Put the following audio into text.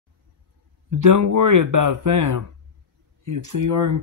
Don't worry about them. If they are.